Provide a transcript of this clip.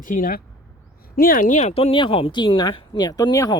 ทีนะ เนี่ยต้นเนี้ยหอมจริงนะเนี่ยต้นเนี้ยหอม